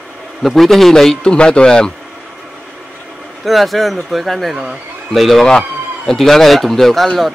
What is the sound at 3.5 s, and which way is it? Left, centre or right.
A man's voice, centre.